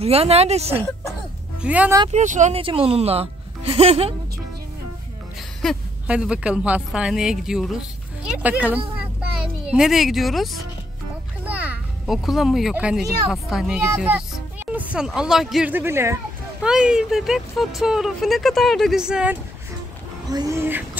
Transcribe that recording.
Rüya neredesin? Rüya ne yapıyorsun anneciğim onunla? Çocuğum yapıyorum. Hadi bakalım hastaneye gidiyoruz. Bakalım. Hastaneye. Nereye gidiyoruz? Okula. Okula mı? Yok anneciğim, hastaneye gidiyoruz. Mısın? Allah girdi bile. Ay bebek fotoğrafı ne kadar da güzel. Ay.